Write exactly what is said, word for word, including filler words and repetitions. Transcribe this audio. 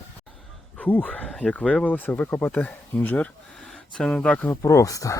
Фух, як виявилося, викопати інжир — це не так просто.